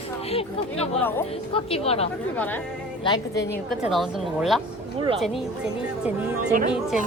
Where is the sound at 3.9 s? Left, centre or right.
Centre.